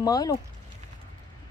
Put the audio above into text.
Mới luôn.